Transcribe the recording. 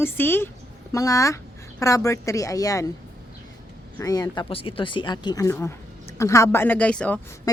Si mga rubber tree, ayan. Ayan, tapos ito si aking ano, oh. Ang haba na guys, oh. May